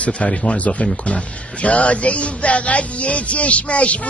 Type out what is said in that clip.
تحریم ها اضافه می‌کنن. تازه این فقط یه چشمش.